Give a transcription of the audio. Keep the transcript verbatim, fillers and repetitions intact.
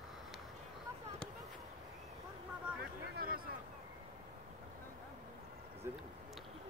Bize değil mi?